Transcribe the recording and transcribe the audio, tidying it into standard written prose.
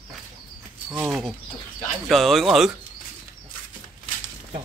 Oh. Trời ơi, ngó hử.